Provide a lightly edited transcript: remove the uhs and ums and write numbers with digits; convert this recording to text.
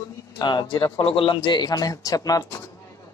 যেটা ফলো করলাম যে এখানে হচ্ছে আপনার।